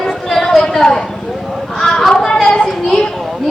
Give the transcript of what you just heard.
ಎಲ್ಲ ಹೋಯ್ತಾವೆ. ಅವುಗಳನ್ನೆಲ್ಲ ನೀವು.